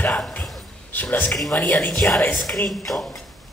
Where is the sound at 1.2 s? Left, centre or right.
Centre.